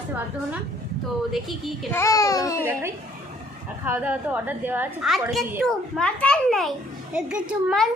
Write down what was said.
বাধ্য হলাম। তো দেখি কি কেনাকাটা করলাম একটু দেখাই। আর খাওয়া দাওয়া তো অর্ডার দেওয়া আছে, পরে দিয়ে যাবো। মাথার নাই। একটু।